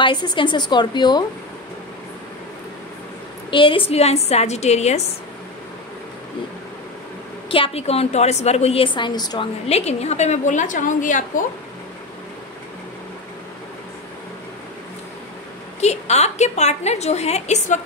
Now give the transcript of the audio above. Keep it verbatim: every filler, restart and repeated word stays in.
Pisces, Cancer, Scorpio, Aries, Leo and Sagittarius, Capricorn, Taurus, Virgo, ये sign strong है। लेकिन यहाँ पे मैं बोलना चाहूंगी आपको कि आपके पार्टनर जो है इस वक्त।